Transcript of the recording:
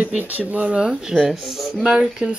Maybe tomorrow. Yes. American.